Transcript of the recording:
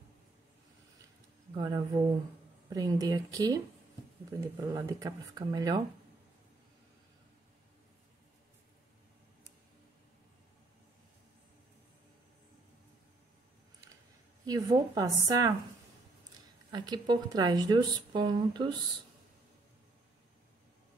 Agora, vou prender aqui, vou prender pelo lado de cá pra ficar melhor. E vou passar aqui por trás dos pontos.